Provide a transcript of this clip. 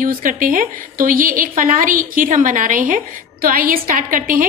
Use करते हैं। तो ये एक फलाहारी खीर हम बना रहे हैं। तो आइए स्टार्ट करते हैं।